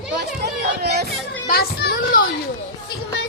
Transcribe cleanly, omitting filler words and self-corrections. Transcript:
Başlamıyoruz. Başlıyoruz.